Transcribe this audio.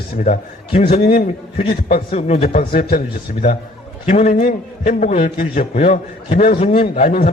주셨습니다. 김선희님 휴지 2박스, 음료 2박스 협찬해 주셨습니다. 김은혜님 햄버거 10개 주셨고요. 김양수님 라면.